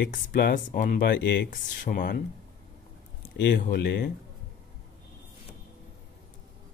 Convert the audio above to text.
X plus one by x সমান এ হলে।